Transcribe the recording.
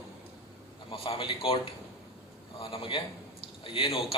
ನಮ್ಮ family court ನಮಗೆ ಏನು.